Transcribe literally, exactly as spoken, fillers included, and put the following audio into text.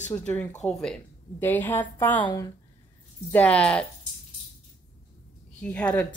This was during COVID. They had found that he had a